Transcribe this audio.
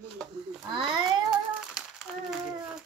아유.